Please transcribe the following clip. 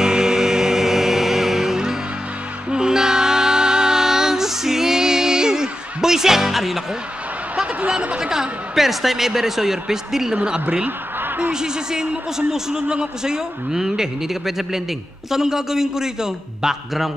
Nancy! Buisit! Arin ako. Bakit wala na ba kita? First time ever I saw your face, dili na mo ng Abril. Eh, sisisihin mo ko, sumusunod lang ako sa'yo. Hindi ka pwede sa blending. At anong gagawin ko rito? Background.